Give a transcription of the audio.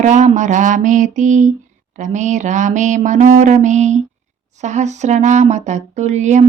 రామ రామేతి రమే రామే మనోరమే సహస్రనామ తత్తుల్యం.